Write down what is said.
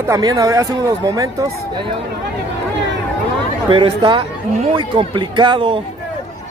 También hace unos momentos, pero está muy complicado.